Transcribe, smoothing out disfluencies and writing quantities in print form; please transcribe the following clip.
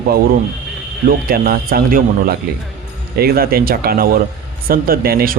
रूपावरून लोक त्यांना चांगदेव म्हणू लागले. एकदा त्यांच्या कानावर संत ज्ञानेश्वर.